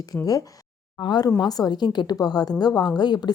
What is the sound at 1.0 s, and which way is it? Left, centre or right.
Speech, left.